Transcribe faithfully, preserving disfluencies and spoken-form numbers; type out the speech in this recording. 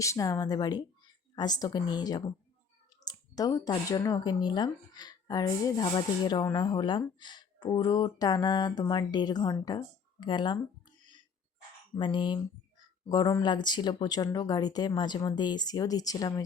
না আমাদের বাড়ি, আজ তোকে নিয়ে যাব। তো তার জন্য ওকে নিলাম। আর ওই যে ধাবা থেকে রওনা হলাম। পুরো টানা তোমার দেড় ঘন্টা গেলাম। মানে গরম লাগছিল প্রচণ্ড গাড়িতে, মাঝে মধ্যে এসিও দিচ্ছিলাম।